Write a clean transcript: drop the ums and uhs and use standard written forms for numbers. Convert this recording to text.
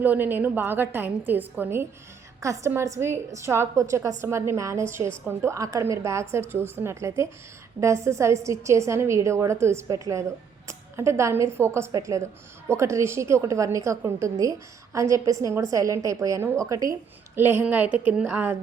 లోనే నేను బాగా టైం తీసుకొని కస్టమర్స్వి షాప్కి వచ్చే కస్టమర్ని మేనేజ్ చేసుకుంటూ, అక్కడ మీరు బ్యాక్ సైడ్ చూస్తున్నట్లయితే డ్రెస్సెస్ అవి స్టిచ్ చేశాను, వీడియో కూడా తీసి పెట్టలేదు, అంటే దాని మీద ఫోకస్ పెట్టలేదు. ఒకటి రిషికి ఒకటి వర్ణికకు ఉంటుంది అని చెప్పేసి నేను కూడా సైలెంట్ అయిపోయాను. ఒకటి లెహంగా అయితే కింద.